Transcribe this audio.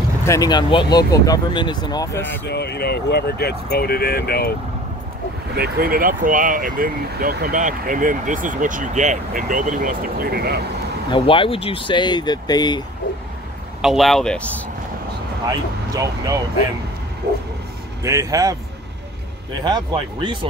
Depending on what local government is in office? Yeah, you know, whoever gets voted in, they clean it up for a while, and then they'll come back, and then this is what you get, and nobody wants to clean it up. Now, why would you say that they allow this? I don't know, and they have like resources.